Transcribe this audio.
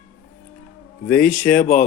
V'yi şeye bağlı.